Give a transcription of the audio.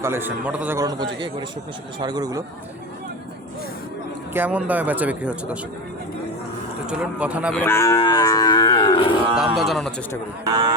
Collection মোটা তাজাকরণ উপযোগী একবারে শুকনো শুকনো ষাঁড় গরুগুলো কেমন দামে বেচা বিক্রি হচ্ছে দর্শক। তো চলুন কথা না বলে দাম দর জানানোর চেষ্টা করি।